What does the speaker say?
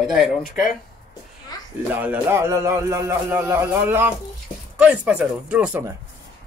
Daj rączkę. La la la la la la la la la la la. Koniec spaceru, w drugą stronę.